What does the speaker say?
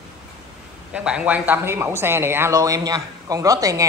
Các bạn quan tâm cái mẫu xe này alo em nha. Con Rotte.